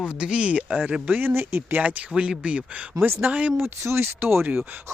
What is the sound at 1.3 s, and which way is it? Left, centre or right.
Speech, right.